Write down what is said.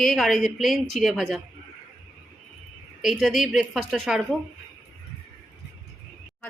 Cake আর এই যে plane চিড়ে ভাজা, এইটা দিয়েই ব্রেকফাস্টটা সারবো।